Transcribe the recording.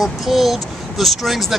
Pulled the strings that